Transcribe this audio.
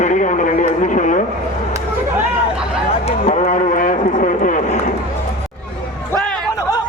రెడీగా ఉండాలండి 5 నిమిషాల్లో. Palnadu YSC versus.